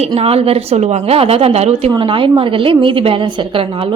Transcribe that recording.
நால்வர் சொல்லுவாங்க. அதாவது அந்த 63 நாயன்மார்கள்லேயே மீதி பேலன்ஸ் இருக்கிற நால்வர்.